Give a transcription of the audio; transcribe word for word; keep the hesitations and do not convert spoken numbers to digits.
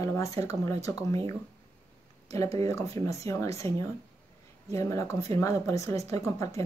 Lo va a hacer como lo ha hecho conmigo. Yo le he pedido confirmación al Señor y Él me lo ha confirmado, por eso le estoy compartiendo.